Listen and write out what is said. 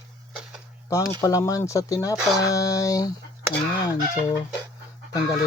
Pangpalaman sa tinapay. Ayan, so tanggalin.